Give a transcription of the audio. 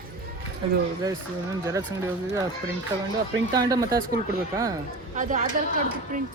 ಅದು ಗೈಸ್, ನಾನು ಜೆರಾಕ್ಸ್ ಅಂಗಡಿ ಹೋಗಿ ಪ್ರಿಂಟ್ ತಗೊಂಡು ಮತ್ತೆ ಸ್ಕೂಲ್ ಕೊಡ್ಬೇಕಾ? ಅದು ಆಧಾರ್ ಕಾರ್ಡ್ ಪ್ರಿಂಟ್.